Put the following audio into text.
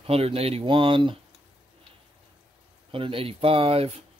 181, 185.